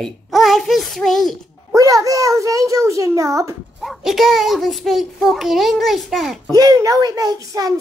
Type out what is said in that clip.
Life is sweet. We're not the Hells Angels, you knob. You can't even speak fucking English, Dad. You know it makes sense.